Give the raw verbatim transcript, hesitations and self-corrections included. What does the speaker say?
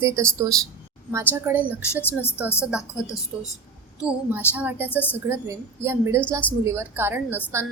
देत असतोस. माझ्याकडे लक्षच नसतं असं दाखवत असतोस. तू माझ्या वाट्याचं सगळं प्रेम या मिडल क्लास मुलीवर कारण नसताना.